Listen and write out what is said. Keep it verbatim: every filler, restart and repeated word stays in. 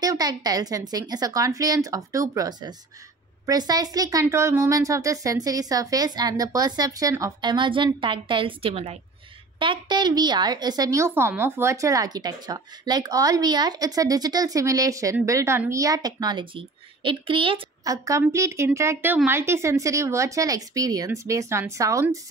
Tactile sensing is a confluence of two processes: precisely control movements of the sensory surface and the perception of emergent tactile stimuli. Tactile V R is a new form of virtual architecture. Like all V R, it's a digital simulation built on V R technology. It creates a complete interactive multisensory virtual experience based on sounds,